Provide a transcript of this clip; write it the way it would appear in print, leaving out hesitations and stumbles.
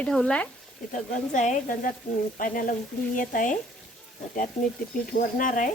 ठेवलाय. तिथं गंज आहे, गंजात पाण्याला उकळी येत आहे, त्यात मी ते पीठ वरणार आहे.